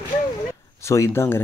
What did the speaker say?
So இதாங்க.